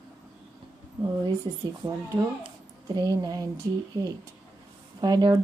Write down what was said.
Boys is equal to 398. Find out.